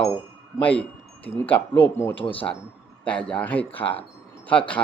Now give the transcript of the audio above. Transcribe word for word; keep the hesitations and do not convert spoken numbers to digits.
ไม่ถึงกับโลภโมโทสัน แต่อย่าให้ขาด ถ้าขาด